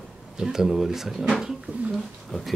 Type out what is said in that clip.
Turn over this side. Okay.